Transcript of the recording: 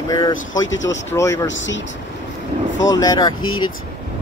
Mirrors, height adjust driver's seat, full leather, heated.